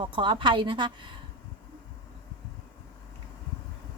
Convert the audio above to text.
ขออภัยนะคะ